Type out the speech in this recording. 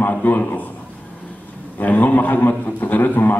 مع الدول الأخرى. يعني هم حجم تجارتهم مع